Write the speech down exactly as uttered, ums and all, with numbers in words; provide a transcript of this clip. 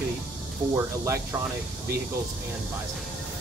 For electronic vehicles and bicycles.